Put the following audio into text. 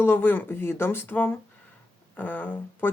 Силовим відомствам. По